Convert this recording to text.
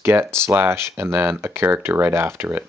Get slash and then a character right after it.